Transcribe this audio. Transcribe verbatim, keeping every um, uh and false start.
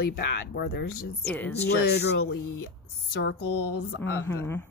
Bad, where there's just It is literally just circles mm-hmm. of.